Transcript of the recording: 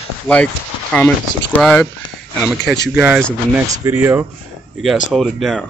Like, comment, subscribe, and I'm gonna catch you guys in the next video. You guys hold it down.